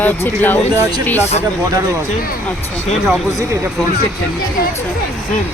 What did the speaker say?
হচ্ছে ব্লাউজ আছে, প্লাস একটা বর্ডারও আছে। আচ্ছা। এটা অপোজিট, এটা ফ্রন্ট। আচ্ছা। সেম।